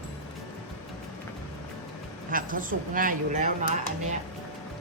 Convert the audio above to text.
ผักเขาสุกง่ายอยู่แล้วนะอันเนี้ย